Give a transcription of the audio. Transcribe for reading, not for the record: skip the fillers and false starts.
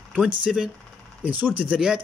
27 in Surah Al-Dhariyat.